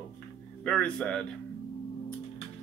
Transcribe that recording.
Very sad.